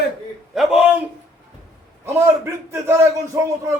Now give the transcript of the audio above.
এবং আমার বিরুদ্ধে যারা এখন সমালোচনা।